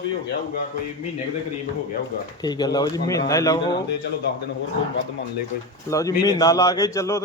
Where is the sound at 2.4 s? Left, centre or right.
Centre.